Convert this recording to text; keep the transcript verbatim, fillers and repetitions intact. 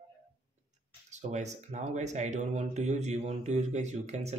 So guys, now guys, I don't want to use, you want to use guys, you can select.